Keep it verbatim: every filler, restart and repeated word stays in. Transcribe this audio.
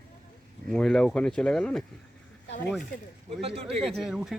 মহিলা ওখানে চলে গেল নাকি? উঠে।